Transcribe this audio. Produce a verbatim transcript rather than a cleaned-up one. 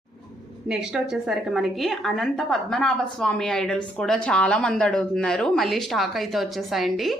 Next వచ్చేసరికి మనకి అనంత పద్మనాభ స్వామి idols కూడా చాలా మంది అడుగుతున్నారు. మళ్ళీ స్టాక్ అయితే వచ్చేసాయండి.